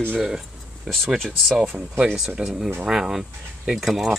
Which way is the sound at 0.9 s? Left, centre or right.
Centre.